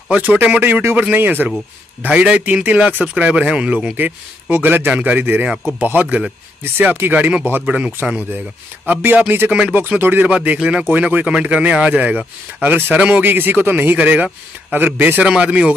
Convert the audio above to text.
और छोटे मोटे यूट्यूबर्स नहीं हैं सर, वो 2.5-2.5 3-3 लाख सब्सक्राइबर हैं उन लोगों के, वो गलत जानकारी दे रहे हैं आपको, बहुत गलत, जिससे आपकी गाड़ी में बहुत बड़ा नुकसान हो जाएगा। अब भी आप नीचे कमेंट बॉक्स में थोड़ी देर बाद देख लेना, कोई ना कोई कमेंट करने आ जाएगा। अगर शर्म होगी किसी को तो नहीं करेगा, अगर बेशर्म आदमी होगा।